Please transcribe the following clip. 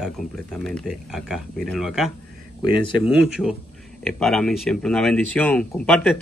Completamente acá. Mírenlo acá. Cuídense mucho. Es para mí siempre una bendición. Comparte.